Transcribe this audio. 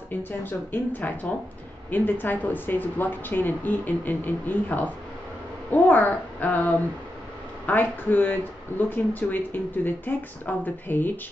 In terms of in title, in the title it says blockchain and e-health, or I could look into it into the text of the page.